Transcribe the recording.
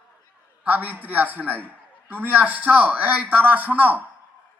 সাবিত্রী আসে নাই, তুমি আসছো? এই তারা শোনো।